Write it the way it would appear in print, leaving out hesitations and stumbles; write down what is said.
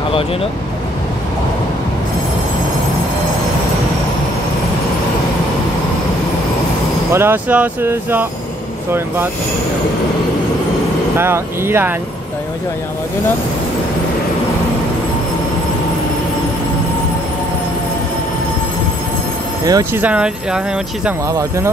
阿宝圈了。我的4244号，408，还有宜兰的游戏亚宝圈了。有731，还有735阿宝圈了。